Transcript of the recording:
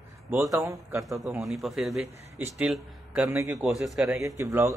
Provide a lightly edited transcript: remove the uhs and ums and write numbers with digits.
बोलता हूँ, करता तो हूँ नहीं, पर फिर भी स्टिल करने की कोशिश करेंगे कि व्लॉग।